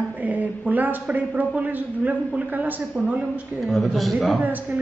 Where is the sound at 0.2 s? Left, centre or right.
Right.